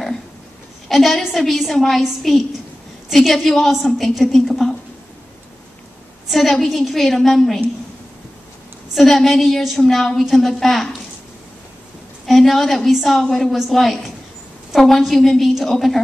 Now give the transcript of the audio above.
And that is the reason why I speak, to give you all something to think about, so that we can create a memory, so that many years from now we can look back and know that we saw what it was like for one human being to open her.